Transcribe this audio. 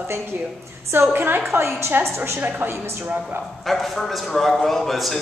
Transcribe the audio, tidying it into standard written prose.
Thank you. So can I call you Chest or should I call you Mr. Rockwell? I prefer Mr. Rockwell, but since